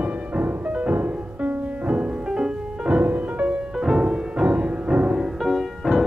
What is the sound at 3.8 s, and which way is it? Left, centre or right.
Music, centre.